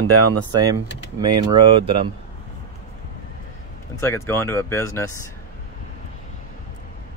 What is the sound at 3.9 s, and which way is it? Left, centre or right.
Speech, centre.